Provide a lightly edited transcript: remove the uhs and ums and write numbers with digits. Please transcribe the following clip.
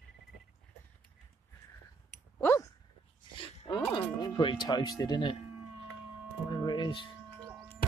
Oh. Oh. Pretty toasted, isn't it? Whatever it is.